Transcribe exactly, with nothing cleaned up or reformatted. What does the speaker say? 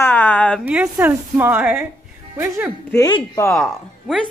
You're so smart. Where's your big ball? Where's